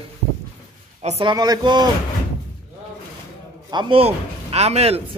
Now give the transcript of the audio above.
আসসালামু আলাইকুম। আম্মু আমেল।